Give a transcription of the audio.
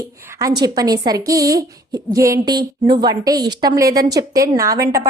అని చెప్పనేసరికి, ఏంటి నువ్వంటే ఇష్టం లేదని చెప్తే నా వెంట